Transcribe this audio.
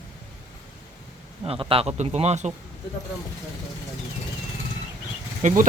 Nakakatakot dun pumasok. Ito dapat ang buksan ito sila dito. May butas.